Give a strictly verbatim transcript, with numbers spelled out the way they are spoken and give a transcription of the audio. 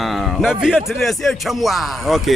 Na V eight no yɛsɛ atwam waa. Okay.